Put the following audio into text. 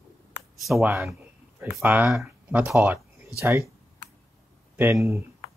สว่านไฟฟ้ามาถอดใช้ เป็น